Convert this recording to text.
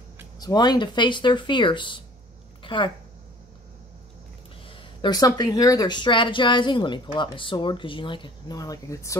It's wanting to face their fears. Okay. There's something here. They're strategizing. Let me pull out my sword because you know I like a good sword.